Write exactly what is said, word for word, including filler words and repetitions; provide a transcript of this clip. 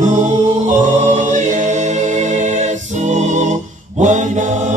O Yesu Bwana.